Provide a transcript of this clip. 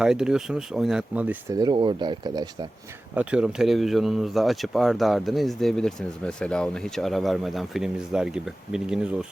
Kaydırıyorsunuz. Oynatma listeleri orada arkadaşlar. Atıyorum televizyonunuzda açıp ardı ardına izleyebilirsiniz mesela onu hiç ara vermeden film izler gibi. Bilginiz olsun.